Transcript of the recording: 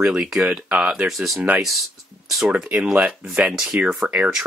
Really good. There's this nice sort of inlet vent here for air.